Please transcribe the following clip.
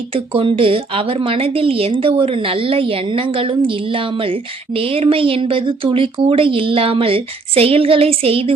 கொண்டு அவர் மனதில் எந்த ஒரு நல்ல எண்ணங்களும் இல்லாமல், நேர்மை என்பது துளிக்கூட இல்லாமல் செயல்களை செய்து.